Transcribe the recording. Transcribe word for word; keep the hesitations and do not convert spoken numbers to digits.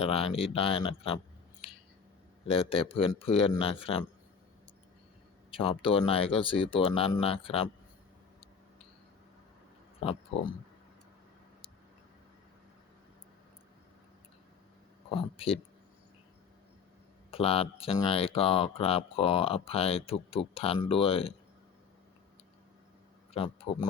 ารางนี้ได้นะครับ แล้วแต่เพื่อนๆนะครับ ชอบตัวไหนก็ซื้อตัวนั้นนะครับ ครับผม ความผิด พลาดยังไงก็กราบขออภัยทุกๆท่านด้วย ครับผม